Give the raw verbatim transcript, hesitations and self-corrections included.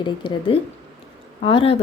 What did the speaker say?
கிடைக்கிறது. ஆறாவது.